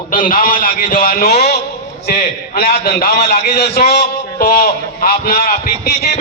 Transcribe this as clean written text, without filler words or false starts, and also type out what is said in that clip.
ધંધામાં લાગી જવાનું છે. અને આ ધંધામાં લાગી જશો તો આપનાર આપણી ત્રીજી.